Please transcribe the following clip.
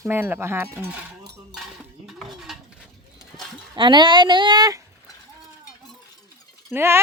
แม่นละประหัด เนื้อเอ้ยเนื้อ เนื้อ